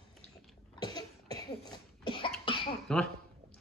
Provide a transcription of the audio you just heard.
行了。